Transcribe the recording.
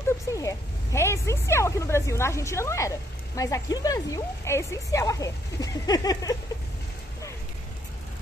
Tempo sem ré. Ré é essencial aqui no Brasil, na Argentina não era. Mas aqui no Brasil é essencial a ré.